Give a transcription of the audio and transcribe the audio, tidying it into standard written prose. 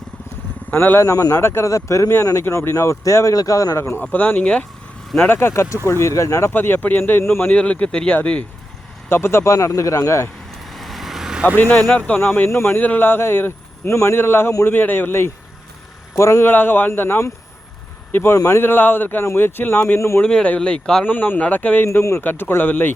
அதனால் நம்ம நடக்கிறத பெருமையாக நினைக்கணும் அப்படின்னா ஒரு தேவைகளுக்காக நடக்கணும். அப்போ தான் நீங்கள் நடக்க கற்றுக்கொள்வீர்கள். நடப்பது எப்படி என்று இன்னும் மனிதர்களுக்கு தெரியாது. தப்பு தப்பாக நடந்துக்கிறாங்க அப்படின்னா என்ன அர்த்தம்? நாம் இன்னும் மனிதர்களாக முழுமையடையவில்லை. குரங்குகளாக வாழ்ந்த நாம் இப்போ மனிதர்களாவதற்கான முயற்சியில் நாம் இன்னும் முழுமையடையவில்லை. காரணம், நாம் நடக்கவே இன்னும் கற்றுக்கொள்ளவில்லை.